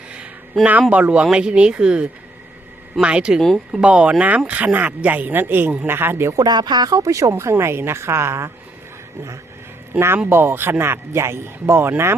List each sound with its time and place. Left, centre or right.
0.6 s speech: centre
3.4 s speech: centre
3.8 s speech: centre; by 6.3 s right
6.3 s speech: right
10.2 s speech: right